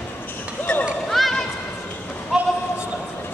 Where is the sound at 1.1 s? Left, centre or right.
Centre.